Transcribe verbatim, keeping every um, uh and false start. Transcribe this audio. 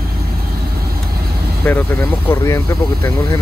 Pero tenemos corriente porque tengo el generador.